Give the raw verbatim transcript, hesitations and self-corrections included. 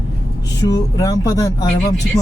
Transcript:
Şu rampadan arabam çıkma.